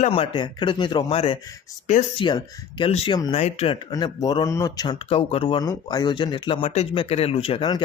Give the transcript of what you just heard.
એટલા માટે ખેડૂત મિત્રો, મારે special calcium nitrate અને બોરોનનો છંટકાવ કરવાનું આયોજન એટલા માટે જ મેં કરેલું છે, કારણ કે